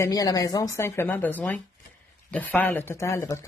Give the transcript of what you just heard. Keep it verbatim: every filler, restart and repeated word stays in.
Amis à la maison, simplement besoin de faire le total de votre